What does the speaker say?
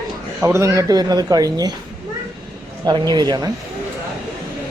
അവിടുന്ന് ഇങ്ങോട്ട് വരുന്നത് കഴിഞ്ഞ് ഇറങ്ങി വരികയാണ്.